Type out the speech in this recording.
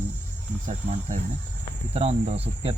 Insert ಮಾಡ್ತಾಯಿದ್ದೀನಿ. ಈ ಥರ ಒಂದು ಸುತ್ತಿಗೆ.